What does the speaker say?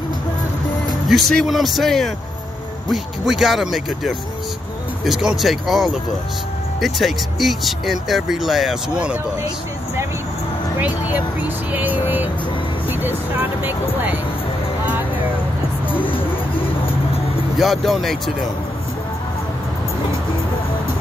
You see what I'm saying? We got to make a difference. It's going to take all of us. It takes each and every last one of us. Donations very greatly appreciated. We just trying to make a way. For our girls, that's all. Y'all donate to them.